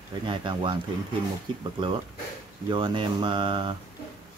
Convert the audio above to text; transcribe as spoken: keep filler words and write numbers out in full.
Để ngày càng hoàn thiện thêm một chiếc bật lửa do anh em uh,